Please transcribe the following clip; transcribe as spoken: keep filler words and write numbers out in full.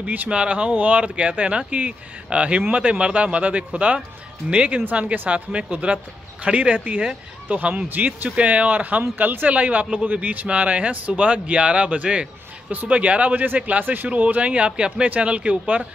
बीच में आ रहा हूँ। और कहते हैं ना कि हिम्मत मर्दा मदद खुदा, नेक इंसान के साथ में कुदरत खड़ी रहती है। तो हम जीत चुके हैं और हम कल से लाइव आप लोगों के बीच में आ रहे हैं सुबह ग्यारह बजे। तो सुबह ग्यारह बजे से क्लासेस शुरू हो जाएंगी आपके अपने चैनल के ऊपर।